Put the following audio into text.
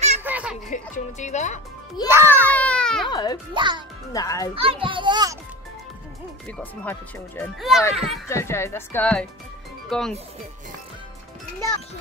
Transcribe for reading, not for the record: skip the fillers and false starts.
Do you want to do that? Yeah! No. No. No. I did it. We've got some hyper children. All right, Jojo, let's go. Go on. No.